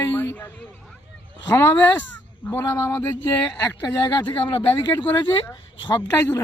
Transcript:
এই সমাবেশ বনাম আমাদের যে একটা জায়গা থেকে আমরা ব্যারিকেড করেছি সবটাই তুলে।